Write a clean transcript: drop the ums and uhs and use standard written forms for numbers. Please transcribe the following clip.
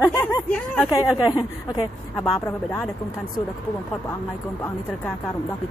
Okay. អាបាព្រះបិតាដែលគង់ឋានសួគ៌ដ៏ខ្ពស់បំផុតព្រះអង្គហើយកូនព្រះអង្គនេះត្រូវការការរំដោះពី។